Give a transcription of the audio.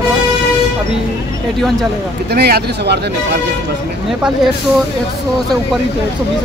अभी 81 चलेगा। कितने यात्री सवार थे नेपाल के इस बस में? नेपाल के 100 से ऊपर ही थे, 120।